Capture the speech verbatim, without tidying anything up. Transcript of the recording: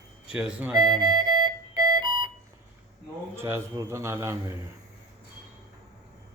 Cihazın alarmı. Ne oldu? Cihaz buradan alarm veriyor.